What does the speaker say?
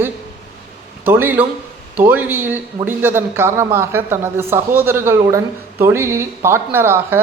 தொழிலும் தோல்வியில் முடிந்ததன் காரணமாக தனது சகோதரர்களுடன் தொழிலில் பார்ட்னராக.